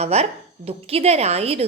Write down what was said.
അവർ ദുഃഖിതരായിരുന്നു.